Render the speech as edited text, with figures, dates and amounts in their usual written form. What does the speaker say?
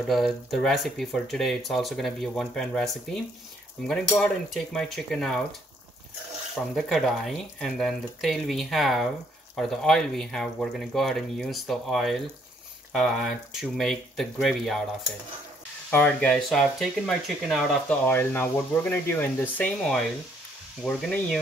The recipe for today, it's also going to be a one pan recipe. I'm going to go ahead and take my chicken out from the kadai, and then the tel we have, or the oil we have, we're going to go ahead and use the oil to make the gravy out of it. Alright guys, so I've taken my chicken out of the oil. Now what we're going to do in the same oil, we're going to